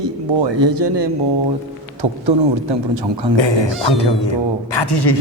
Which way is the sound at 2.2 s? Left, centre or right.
Right.